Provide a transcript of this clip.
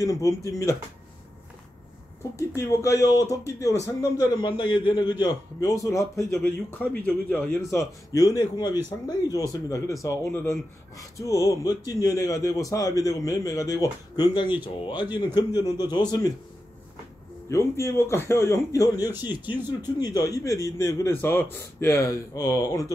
범띠입니다. 토끼띠 볼까요? 토끼띠 오늘 상남자를 만나게 되는, 그죠? 묘술합이죠. 육합이죠. 그죠? 그래서 연애 궁합이 상당히 좋습니다. 그래서 오늘은 아주 멋진 연애가 되고 사업이 되고 매매가 되고 건강이 좋아지는 금전운도 좋습니다. 용띠 볼까요? 용띠 오늘 역시 진술충이죠. 이별이 있네요. 그래서 예, 오늘 좀.